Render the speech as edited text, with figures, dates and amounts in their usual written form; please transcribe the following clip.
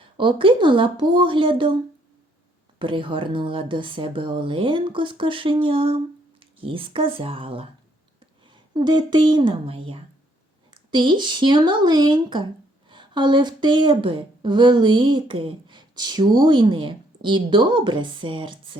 Окинула поглядом, пригорнула до себе Оленку з кошеням і сказала: "Дитина моя, ти ще маленька, але в тебе велике, чуйне і добре серце".